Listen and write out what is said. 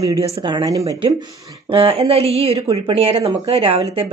Videos കാണാനും പറ്റും. എന്തായാലും ഈ ഒരു കുഴിപ്പണിയാരം നമുക്ക് രാവിലത്തെ